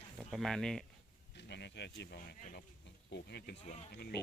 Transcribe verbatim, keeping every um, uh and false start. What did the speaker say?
ก็ประมาณนี้ มันไม่ใช่อาชีพเราไงแต่เราปลูกให้มันเป็นสวนให้มันมี